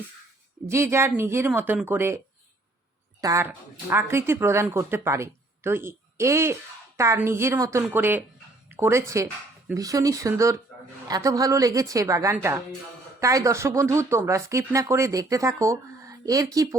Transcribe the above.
যে যার নিজের মতন করে তার আকৃতি প্রদান করতে পারে। তো এ তার নিজের মতন করে করেছে, ভীষণই সুন্দর, এত ভালো লেগেছে বাগানটা। তাই দর্শক বন্ধু, তোমরা স্কিপ না করে দেখতে থাকো। এর কি।